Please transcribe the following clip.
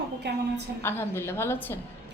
আপু, কেমন আছেন? আলহামদুলিল্লাহ, ভালো আছেন?